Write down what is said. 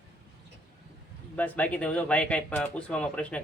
બસ, બાકી તો જો ભાઈ કાંઈ પૂછવામાં પ્રશ્ન.